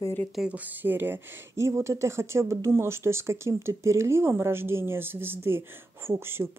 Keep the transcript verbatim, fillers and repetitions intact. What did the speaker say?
Fairy Tales серия. И вот это я хотя бы думала, что я с каким-то переливом рождения звезды фуксию.